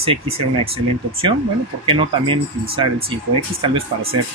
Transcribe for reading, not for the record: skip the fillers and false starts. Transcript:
X era una excelente opción. Bueno, ¿por qué no también utilizar el 5X? Tal vez para hacer